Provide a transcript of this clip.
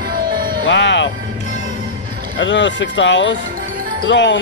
Wow. That's another $6. It's all.